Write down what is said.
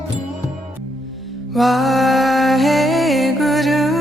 Waheguru.